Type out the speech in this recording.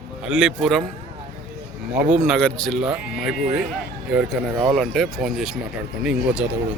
అల్లీపురం, మహబూబ్ నగర్ జిల్లా, మహబూబి. ఎవరికైనా కావాలంటే ఫోన్ చేసి మాట్లాడుకోండి. ఇంకో జత కూడా.